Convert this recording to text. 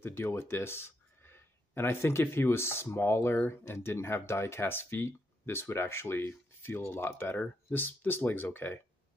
To deal with this. And I think if he was smaller and didn't have die-cast feet, this would actually feel a lot better. This leg's okay.